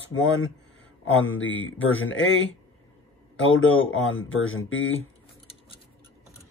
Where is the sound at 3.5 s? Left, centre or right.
Left.